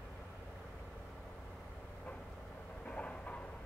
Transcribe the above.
(no speech)